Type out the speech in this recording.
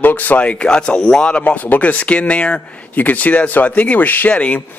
Looks like that's a lot of muscle. Look at the skin there. You can see that. So I think he was shedding.